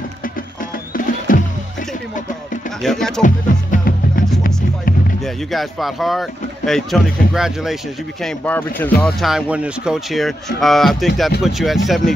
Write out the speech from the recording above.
I can't be more proud. I told him it doesn't matter. I just want to see fighting. Yeah, you guys fought hard. Hey, Tony, congratulations. You became Barberton's all-time winningest coach here. I think that puts you at 70.